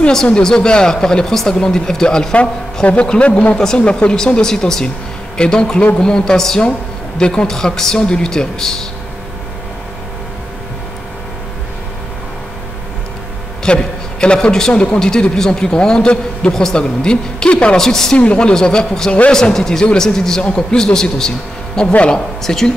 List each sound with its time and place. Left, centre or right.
0.1 s a man's voice: centre
3.5 s a man's voice: centre
13.7 s a man's voice: centre
17.8 s a man's voice: centre
18.1 s a man's voice: left
21.9 s speech: left
22.4 s a man's voice: centre